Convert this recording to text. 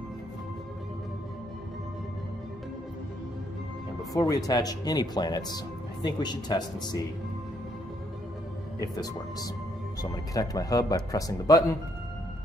And before we attach any planets, I think we should test and see if this works. So I'm going to connect my hub by pressing the button.